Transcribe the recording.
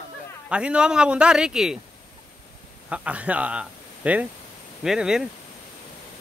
Así no vamos a abundar, Ricky. Miren, miren, miren.